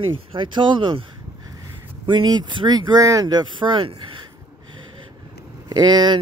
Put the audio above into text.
I told them we need 3 grand up front. And